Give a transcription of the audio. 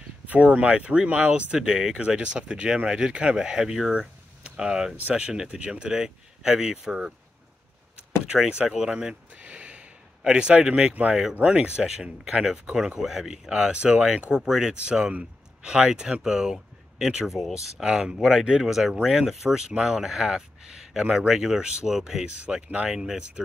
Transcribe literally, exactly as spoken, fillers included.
For my three miles today, because I just left the gym and I did kind of a heavier uh, session at the gym today, heavy for the training cycle that I'm in, I decided to make my running session kind of quote unquote heavy. Uh, so I incorporated some high tempo intervals. Um, what I did was I ran the first mile and a half at my regular slow pace, like nine minutes thirty.